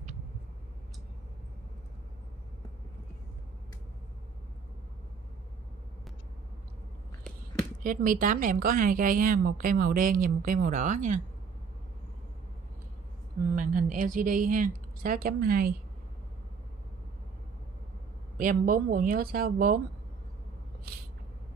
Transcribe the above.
Redmi 8 này em có hai cây ha, một cây màu đen và một cây màu đỏ nha. Màn hình LCD ha, 6.2, RAM 4 bộ nhớ 64.